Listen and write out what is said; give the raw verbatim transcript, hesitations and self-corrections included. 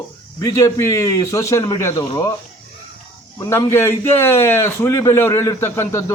B J P social ಮೀಡಿಯಾದವರು ನಮಗೆ ಇದೇ ಸೂಲಿಬೆಲೆ ಅವ್ರು ಹೇಳಿರ್ತಕ್ಕಂಥದ್ದು.